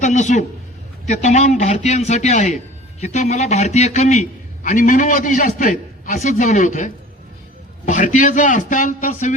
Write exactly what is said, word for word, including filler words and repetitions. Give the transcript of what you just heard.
नसून ते तमाम भारतीयांसाठी आहे. इथं मला भारतीय कमी आणि मनुवादी जास्त आहेत असंच जाणवत आहे. भारतीय जर असताल तर संविधान.